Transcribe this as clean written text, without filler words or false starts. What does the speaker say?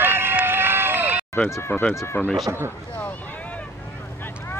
Offensive formation.